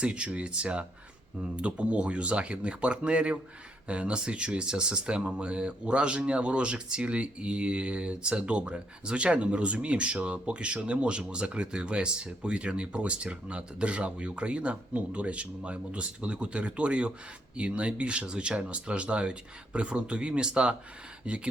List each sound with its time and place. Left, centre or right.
0.0 s speech: right